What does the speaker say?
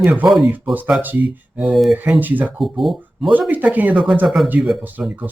Woli w postaci chęci zakupu może być takie nie do końca prawdziwe po stronie